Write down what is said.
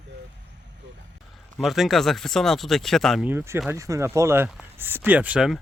Martynka zachwycona tutaj kwiatami. My przyjechaliśmy na pole z pieprzem.